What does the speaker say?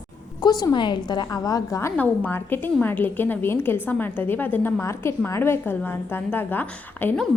ಕುಸುಮ ಹೇಳ್ತಾರೆ. ಆವಾಗ ನಾವು ಮಾರ್ಕೆಟಿಂಗ್ ಮಾಡಲಿಕ್ಕೆ ನಾವೇನು ಕೆಲಸ ಮಾಡ್ತಾಯಿದ್ದೀವಿ ಅದನ್ನು ಮಾರ್ಕೆಟ್ ಮಾಡಬೇಕಲ್ವ ಅಂತ ಅಂದಾಗ ಏನು.